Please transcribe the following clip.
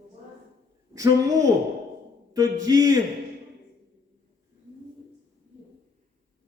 Чому тоді